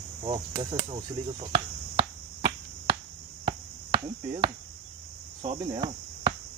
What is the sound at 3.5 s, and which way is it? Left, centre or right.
Chopping, centre.